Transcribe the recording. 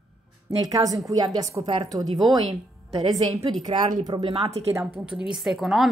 Nel caso in cui abbia scoperto di voi, per esempio, di creargli problematiche da un punto di vista economico.